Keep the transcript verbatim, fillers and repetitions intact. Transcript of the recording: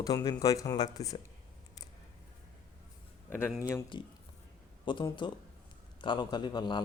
প্রথম দিন কয়খান লাগতেছে, এটার নিয়ম কি? প্রথমত কালো কালি বা লাল।